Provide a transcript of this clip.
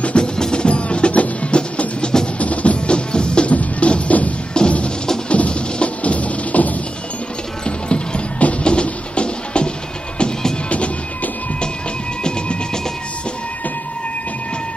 (no speech)